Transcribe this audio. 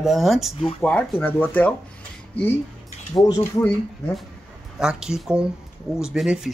Antes do quarto, né, do hotel, e vou usufruir, né, aqui com os benefícios.